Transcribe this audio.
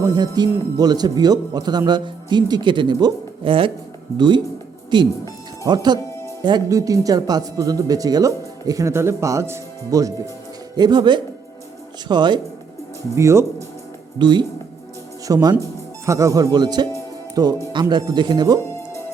এবং এখানে 3 বলেছে বিয়োগ, অর্থাৎ আমরা 3টি কেটে নেব, 1 2 3, অর্থাৎ 1 2 3 4 5 পর্যন্ত বেঁচে গেল। এখানে তাহলে 5 বসবে। এভাবে 6 বিয়োগ 2 সমান ফাঁকা ঘর বলেছে, তো আমরা একটু দেখে নেব।